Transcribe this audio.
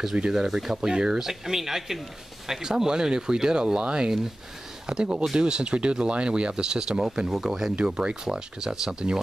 Because we do that every couple years. I mean, I could. So I'm wondering if we did a line. I think what we'll do is, since we do the line and we have the system open, we'll go ahead and do a brake flush, because that's something you want.